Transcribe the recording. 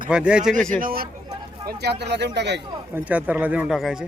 पण द्यायचे कसे? 75ला देऊन टाकायचे. 75ला देऊन टाकायचे.